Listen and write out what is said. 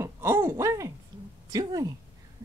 Oh, wait, Julie.